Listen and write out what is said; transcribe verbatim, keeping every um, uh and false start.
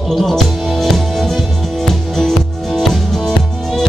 Noc.